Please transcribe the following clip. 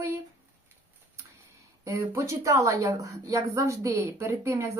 Почитала я, як завжди, перед тим, як